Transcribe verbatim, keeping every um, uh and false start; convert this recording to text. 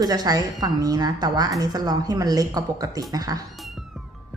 คือจะใช้ฝั่งนี้นะ แต่ว่าอันนี้จะลองที่มันเล็กกว่าปกตินะคะ